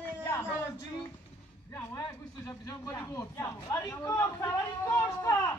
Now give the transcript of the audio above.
Pronti? Andiamo, questo c'ha bisogno un po' di corsa. La rincorsa, la rincorsa!